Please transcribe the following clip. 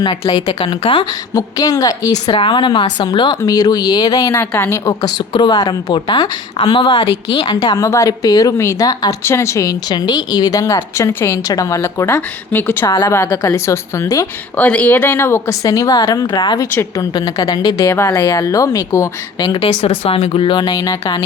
ఉన్నట్లయితే కనుక ముఖ్యంగా ఈ శ్రావణ మాసంలో మీరు ఏదైనా కానీ ఒక శుక్రవారం పూట అమ్మవారికి అంటే అమ్మవారి పేరు మీద అర్చన చేయించండి. ఈ విధంగా అర్చన చేయించడం వల్ల కూడా మీకు చాలా బాగా కలిసి వస్తుంది. ఏదైనా ఒక శనివారం రావి చెట్టు ఉంటుంది కదండి దేవాలయాల్లో, మీకు వెంకటేశ్వర స్వామి గుళ్ళోనైనా కానీ.